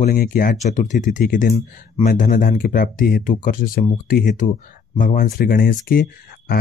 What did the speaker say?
बोलेंगे कि आज चतुर्थी तिथि के दिन मैं धन धान की प्राप्ति हेतु, कर्ज से मुक्ति हेतु भगवान श्री गणेश की।